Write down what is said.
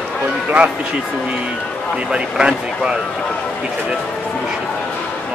Con i plastici nei vari pranzi qua, tipo qui c'è adesso sushi.